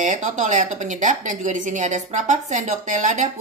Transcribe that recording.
Totole atau penyedap, dan juga di sini ada seperempat sendok teh lada